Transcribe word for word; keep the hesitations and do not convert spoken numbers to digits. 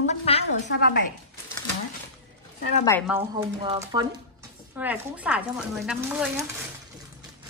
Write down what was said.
Mất mã rồi, size ba mươi bảy. Đấy. Size ba mươi bảy màu hồng phấn. Đôi này cũng xả cho mọi người năm mươi nhá.